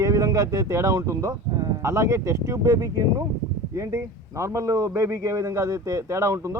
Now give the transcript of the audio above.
ఏ విధంగా అయితే తేడా ఉంటుందో అలాగే టెస్ట్ ట్యూబ్ బేబీకి ఏంటి నార్మల్ బేబీకి ఏ విధంగా అది తేడా ఉంటుందో.